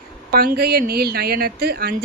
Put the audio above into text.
பங்கைய நீள் நயனத்து.